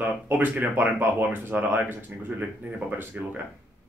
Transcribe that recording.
Opiskelijan parempaa huomista saada aikaiseksi, niin kuin Sylli linjapaperissakin lukee.